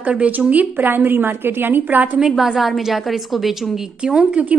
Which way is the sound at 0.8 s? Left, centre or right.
Right.